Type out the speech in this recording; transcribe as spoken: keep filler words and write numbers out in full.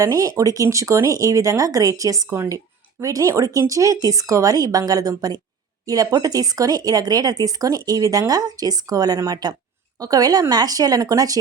అని ఉడికించుకొని ఈ విధంగా గ్రేట్ చేసుకోండి. వీటిని ఉడికించి తీసుకోవాలి ఈ బంగాళదుంపని. ఇలా పొట్టు తీసుకొని ఇలా గ్రేటర్ తీసుకొని ఈ విధంగా చేసుకోవాలన్నమాట. ఒకవేళ మ్యాష్ చేయాలనుకున్న.